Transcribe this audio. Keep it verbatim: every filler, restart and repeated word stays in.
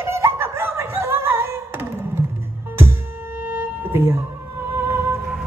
พี่ทำกับลูกมันคืออะไร เตีย